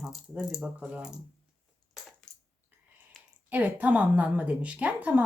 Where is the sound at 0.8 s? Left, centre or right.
Centre.